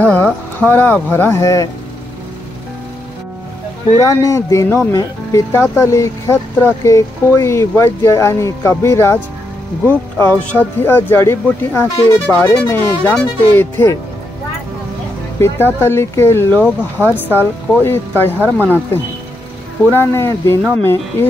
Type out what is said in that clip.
हरा भरा है। पुराने दिनों में पितातली क्षेत्र के कोई वैद्य यानी कविराज गुप्त औषधीय जड़ी बूटियां के बारे में जानते थे। पितातली के लोग हर साल कोई त्योहार मनाते हैं। पुराने दिनों में।